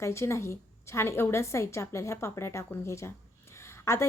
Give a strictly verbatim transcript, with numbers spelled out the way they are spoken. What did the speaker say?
टाकायची नाही. छान एवढ्याच साईजच्या आपल्याला ह्या पापड्या टाकून घ्यायच्या. आता.